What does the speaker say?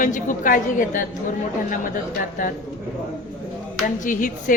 त्यांची खूप काळजी घेतात, थोर मोठ्यांना मदत करतात. त्यांची हीच सेवा.